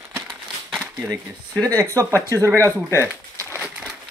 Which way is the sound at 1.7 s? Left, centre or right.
Right.